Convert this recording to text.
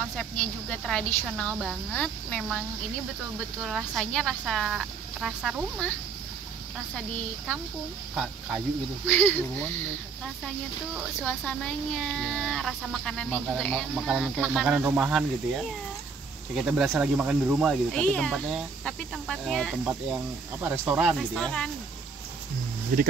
Konsepnya juga tradisional banget. Memang ini betul-betul rasanya rasa rasa rumah, rasa di kampung. Kayu gitu. Ruangan. Rasanya tuh suasananya, rasa makanannya juga enak. Makanan kayak makanan rumahan gitu ya. Iya. Kayak kita berasa lagi makan di rumah gitu, tapi tempatnya Tapi tempatnya tempat yang apa, restoran gitu ya. Restoran. Jadi.